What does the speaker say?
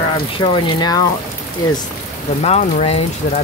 I'm showing you now is the mountain range that I